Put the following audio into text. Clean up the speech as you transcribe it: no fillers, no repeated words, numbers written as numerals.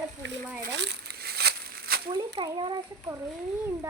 പുളിമരം. പുളി കഴിഞ്ഞ പ്രാവശ്യം കുറേ.